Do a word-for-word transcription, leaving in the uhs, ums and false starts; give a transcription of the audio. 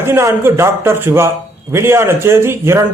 பதினான்கு டாக்டர் சிவா. வெளியான தேதி இரண்டு.